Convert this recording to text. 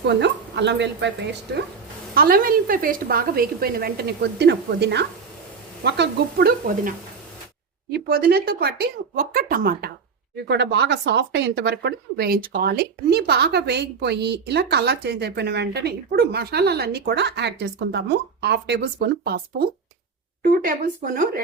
Spoon అల్లం వెల్లిపాయ paste. అల్లం వెల్లిపాయ పేస్ట్ బాగా వేగిపోయిన వెంటనే కొద్దిన పుదీనా, ఒక గుప్పుడు పుదీనా, ఈ పుదీనాతో పాటు ఒక్క టమాటా, ఇవి కూడా బాగా సాఫ్ట్ అయ్యేంత వరకు కూడా వేయించుకోవాలి. అన్నీ బాగా వేగిపోయి ఇలా కలర్ చేంజ్ అయిపోయిన వెంటనే ఇప్పుడు మసాలాలన్నీ కూడా యాడ్ చేసుకుందాము. Half table spoon పసుపు, 2 టేబుల్ స్పూన్.